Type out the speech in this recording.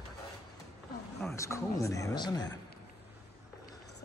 Oh, it's cool in here, isn't it?